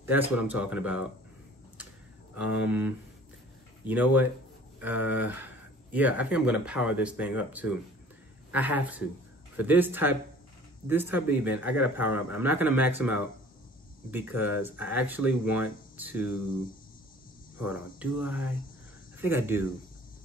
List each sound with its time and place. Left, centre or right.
0.0 s speech: centre
2.4 s speech: left
3.8 s speech: centre
17.6 s speech: centre